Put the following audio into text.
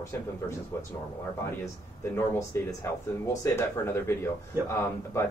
Symptoms versus what's normal. Our body is, the normal state is health, and we'll save that for another video. Yep. But